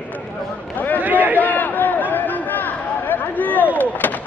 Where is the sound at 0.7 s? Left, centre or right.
Left.